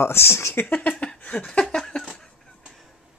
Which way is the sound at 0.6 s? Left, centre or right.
Left.